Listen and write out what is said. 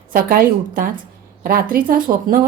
सकाळी उठताच रात्रीचा स्वप्न.